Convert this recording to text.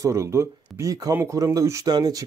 Soruldu. Bir kamu kurumda 3 tane çıktı.